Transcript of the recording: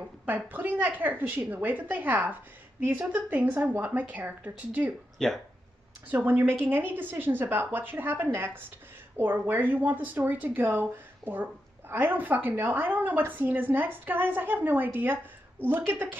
By putting that character sheet in the way that they have, these are the things I want my character to do. Yeah. So when you're making any decisions about what should happen next, or where you want the story to go, or I don't fucking know. I don't know what scene is next, guys. I have no idea. Look at the